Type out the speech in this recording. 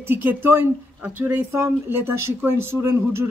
Etiketojnë, atyre i thamë le ta shikojnë suren Huxhurat.